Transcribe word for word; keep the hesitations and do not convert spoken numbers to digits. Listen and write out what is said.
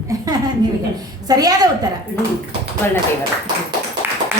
ನಿಮಗೆ ಸರಿಯಾದ ಉತ್ತರ. ವರ್ಣದೇವರು.